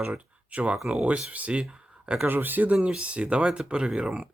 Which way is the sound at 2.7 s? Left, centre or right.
Centre.